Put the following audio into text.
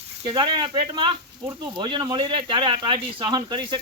કે જ્યારે એના પેટમાં પૂરતું ભોજન મળી રહે ત્યારે આ ટાઢી સહન કરી શકે.